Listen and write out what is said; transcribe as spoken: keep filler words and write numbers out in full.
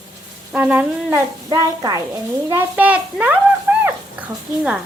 ตอนนั้นได้ไก่ อันนี้ได้เป็ดน่ารักมากขอกินก่อน